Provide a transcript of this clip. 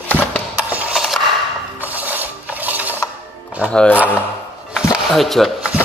Nó hơi trượt.